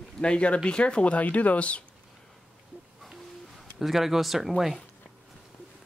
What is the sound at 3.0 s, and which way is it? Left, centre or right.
Owl, centre.